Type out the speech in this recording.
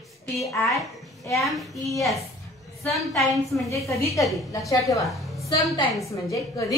TIMES, sometimes म्हणजे कधी कधी. लक्षात ठेवा, समटाइम्स म्हणजे कधी.